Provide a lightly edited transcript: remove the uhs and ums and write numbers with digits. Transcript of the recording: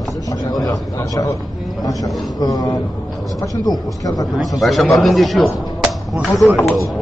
Așa. Să facem două post, chiar dacă nu sunt. Așa m-am gândit și eu. Două post.